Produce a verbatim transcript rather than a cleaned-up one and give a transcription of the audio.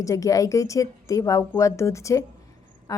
જગ્યા આવી ગઈ છે, તે વાવકુવા ધોધ છે.